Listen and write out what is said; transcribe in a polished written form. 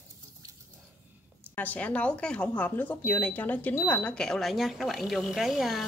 Sẽ nấu cái hỗn hợp nước cốt dừa này cho nó chín và nó kẹo lại nha. Các bạn dùng cái